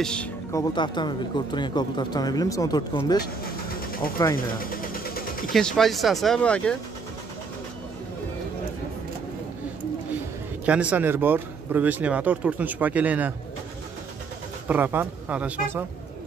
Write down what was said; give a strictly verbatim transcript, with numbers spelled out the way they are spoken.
Cobalt avtomobil, ko'rib turgan Cobalt avtomobilimiz o'n to'rt o'n besh oq rangda. Ikkinchi pozitsiyasi bu aka. Konditsioner bor, bir beshli motor, to'rtinchi pokoleniya propan, adashmasam.